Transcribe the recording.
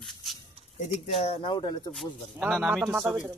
এদিকটা না উঠালে তো বুঝবেন না। না, আমি একটু ছবি।